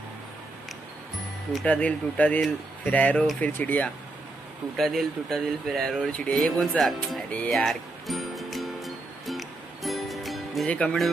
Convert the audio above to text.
टूटा दिल टूटा दिल फिर एरो फिर चिड़िया, टूटा दिल टूटा दिल फिर एरो और चिड़िया, ये कौन सा? अरे यार मुझे कमेंट में।